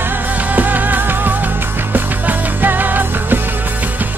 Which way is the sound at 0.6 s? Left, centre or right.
Right.